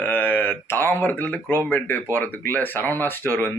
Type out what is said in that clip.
தாம்பரத்துலேருந்து குரோம்பேட்டு போகிறதுக்குள்ளே சரவணா ஸ்டோர் வந்து.